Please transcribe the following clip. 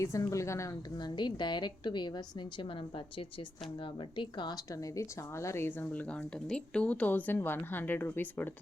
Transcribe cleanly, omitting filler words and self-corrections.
రీజనబుల్గానే ఉంటుందండి. Direct weavers నుంచి మనం పర్చేజ్ చేస్తాం కాబట్టి కాస్ట్ అనేది చాలా రీజనబుల్గా ఉంటుంది. 2100 రూపీస్ పడుతుంది.